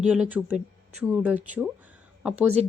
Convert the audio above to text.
వీడియోలో చూడొచ్చు. అపోజిట్.